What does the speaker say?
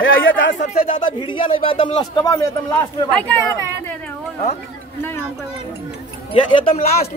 ये जहाँ सबसे ज्यादा भीड़िया नहीं बा, एकदम लास्टवा में, एकदम लास्ट में। हाँ? नहीं, हमको ये एकदम लास्ट।